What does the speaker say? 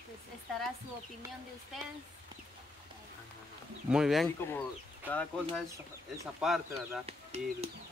Pues estará su opinión de ustedes. Muy bien. Sí, como cada cosa es esa parte, ¿verdad? Y